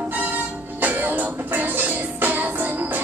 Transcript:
Little Precious has a